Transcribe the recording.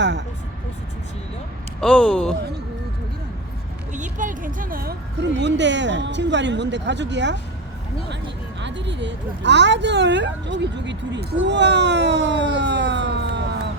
보수 출신이요? 오. 아니고 저기랑. 이빨 괜찮아요? 그럼 뭔데? 친구 아니 뭔데? 가족이야? 아니 아들이래 저기. 아들? 저기 둘이 있어. 우와.